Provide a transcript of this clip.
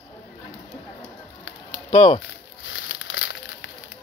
Toma.